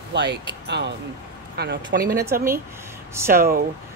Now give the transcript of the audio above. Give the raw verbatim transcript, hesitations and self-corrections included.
Like, um, I don't know, twenty minutes of me. So.